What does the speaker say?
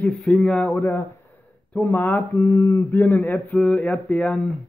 Finger oder Tomaten, Birnen, Äpfel, Erdbeeren.